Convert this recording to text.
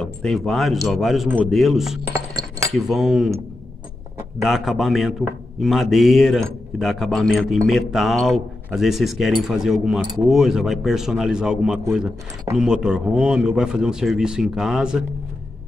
Tem vários, ó, vários modelos que vão dar acabamento em madeira, que dá acabamento em metal. Às vezes vocês querem fazer alguma coisa, vai personalizar alguma coisa no motorhome ou vai fazer um serviço em casa.